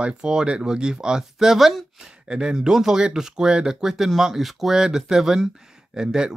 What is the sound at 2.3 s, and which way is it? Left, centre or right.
Speech, centre.